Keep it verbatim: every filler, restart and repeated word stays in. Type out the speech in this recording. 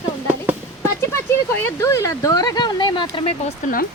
ఉండాలి. పచ్చి పచ్చివి కొయ్యొద్దు, ఇలా దూరగా ఉన్నాయి మాత్రమే కోస్తున్నాం.